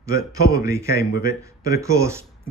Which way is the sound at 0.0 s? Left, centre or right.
Centre.